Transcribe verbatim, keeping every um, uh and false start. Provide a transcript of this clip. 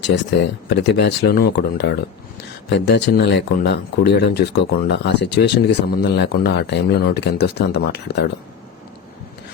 చేస్తే ప్రతి బ్యాచ్లోనూ ఒకడుంటాడు. పెద్ద చిన్న లేకుండా, కుడి ఎడం చూసుకోకుండా, ఆ సిచ్యువేషన్కి సంబంధం లేకుండా ఆ టైంలో నోటికి ఎంత వస్తే అంత మాట్లాడతాడు.